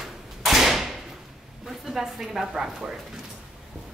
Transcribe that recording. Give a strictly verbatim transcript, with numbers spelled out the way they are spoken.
What's the best thing about Brockport?